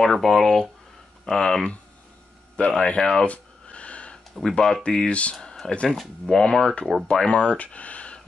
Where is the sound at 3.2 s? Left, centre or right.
Left.